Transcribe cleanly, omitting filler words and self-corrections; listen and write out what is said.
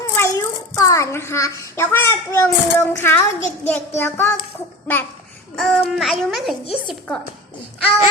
วัยรุ่นก่อนนะคะแล้วก็จะเตรียมรองเท้าเด็กๆแล้วก็แบบ อายุไม่ถึง20ก่อนเอา